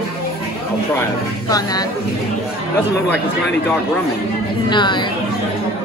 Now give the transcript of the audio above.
I'll try it. Go on then. Doesn't look like it's got any dark rum in. No.